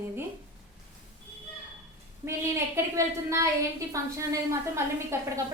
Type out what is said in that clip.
ఇది మీరు నేను ఎక్కడికి వెళ్తున్నా ఏంటి ఫంక్షన్ అనేది మాత్రం మళ్ళీ మీకు ఎప్పటికప్పుడు.